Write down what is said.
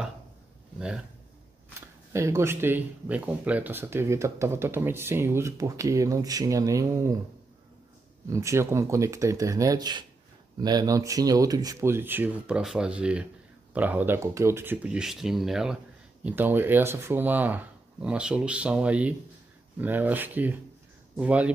Né? Aí gostei, bem completo. Essa TV tava totalmente sem uso porque não tinha como conectar a internet, né? Não tinha outro dispositivo para rodar qualquer outro tipo de stream nela. Então essa foi uma solução aí, né? Eu acho que vale.